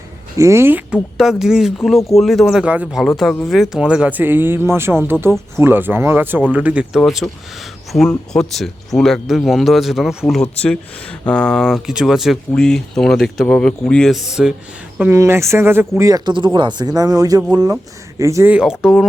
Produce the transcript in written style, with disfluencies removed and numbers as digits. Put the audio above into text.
এই টুকটাক জিনিসগুলো করলেই তোমাদের গাছ ভালো থাকবে। তোমাদের গাছে এই মাসে অন্তত ফুল আসবে। আমার গাছে অলরেডি দেখতে পাচ্ছ ফুল হচ্ছে, ফুল একদমই বন্ধ আছে সেটা না, ফুল হচ্ছে। কিছু গাছে কুড়ি তোমরা দেখতে পাবে, কুড়ি এসছে, ম্যাক্সিমাম গাছে কুড়ি একটা দুটো করে আসছে। কিন্তু আমি ওই যে বললাম, এই যে অক্টোবর।